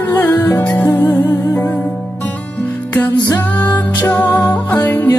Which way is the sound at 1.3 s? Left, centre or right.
Left.